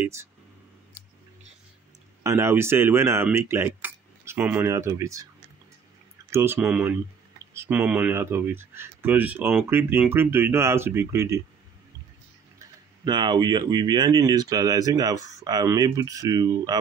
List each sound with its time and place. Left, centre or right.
0.0 s speech: centre
2.2 s speech: centre
6.3 s speech: centre
13.0 s speech: centre